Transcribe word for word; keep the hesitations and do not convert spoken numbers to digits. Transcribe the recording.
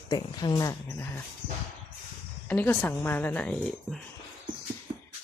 แต่งข้างหน้ากันนะคะ อันนี้ก็สั่งมาแล้วนะไอ้